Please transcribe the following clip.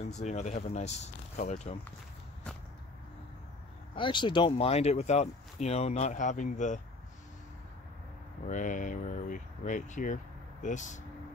You know, they have a nice color to them. I actually don't mind it without, you know, not having the, where are we? Right here, this.